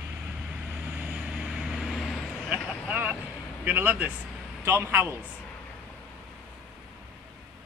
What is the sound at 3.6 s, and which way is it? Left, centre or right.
Speech, centre.